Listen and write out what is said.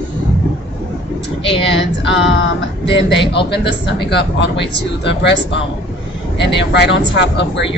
And then they open the stomach up all the way to the breastbone. And then right on top of where your